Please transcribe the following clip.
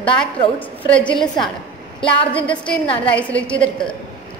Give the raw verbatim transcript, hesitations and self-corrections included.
ബാക്ട്രോയിഡ്സ് ഫ്രജിലിസ് ആണ്. ലാർജ് ഇൻറ്റസ്റ്റൈനിൽ നിന്നാണ് ഇത് ഐസൊലേറ്റ് ചെയ്തെടുത്തത്.